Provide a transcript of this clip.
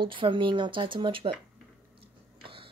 From being outside too much, but.